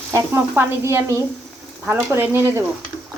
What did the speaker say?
এক মগ পানি দিয়ে আমি ভালো করে নেড়ে দেবো।